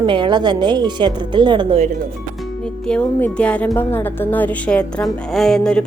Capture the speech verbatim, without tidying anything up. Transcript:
മേള തന്നെ ഈ ക്ഷേത്രത്തിൽ നടന്നു വരുന്നു. നിത്യവും വിദ്യാരംഭം നടത്തുന്ന ഒരു ക്ഷേത്രം എന്നൊരു.